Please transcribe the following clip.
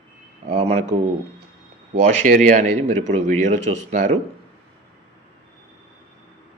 మనకు wash area అనేది మీరు ఇప్పుడు వీడియోలో చూస్తున్నారు.